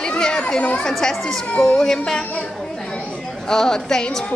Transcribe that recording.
Lidt her, det er nogle fantastisk gode hindbær. Og dagens.